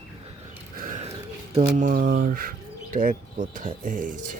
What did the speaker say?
তোমার ট্যাগ কোথায়? এই যে।